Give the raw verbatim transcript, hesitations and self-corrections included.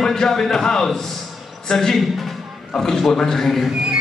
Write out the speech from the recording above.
Punjab in the house. Sir जी, आप कुछ बोलना चाहेंगे?